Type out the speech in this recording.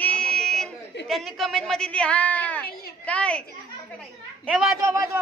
त्यांनी कमेंट मध्ये लिहा काय. हे वाजवा वाजवा.